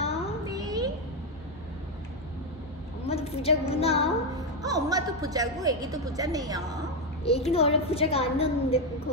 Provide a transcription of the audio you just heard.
네. 엄마도 부자구나. 엄마도 부자고 애기도 부자네요. 애기는 원래 부자가 아니었는데.